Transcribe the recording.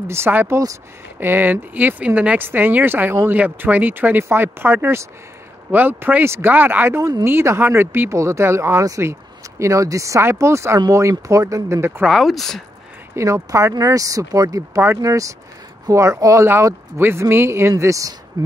Disciples. And if in the next 10 years I only have 20, 25 partners, well, praise God, I don't need 100 people, to tell you honestly. You know, disciples are more important than the crowds. You know, partners, supportive partners who are all out with me in this